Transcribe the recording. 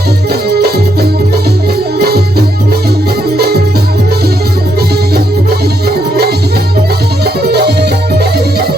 (no speech)